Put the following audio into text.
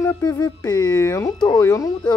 Na PVP. Eu não tô, eu não, eu